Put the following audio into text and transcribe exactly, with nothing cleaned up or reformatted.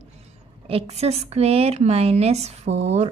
X square minus four.